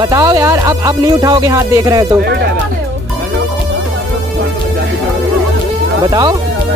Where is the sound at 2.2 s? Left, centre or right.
Right.